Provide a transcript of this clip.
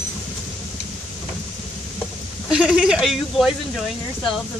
Are you boys enjoying yourselves?